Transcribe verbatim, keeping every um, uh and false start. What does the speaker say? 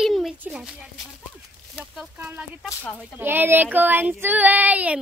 मिर्ची लाता। जब कल काम लागे तब का होई तब। ये देखो अंशु है, ये।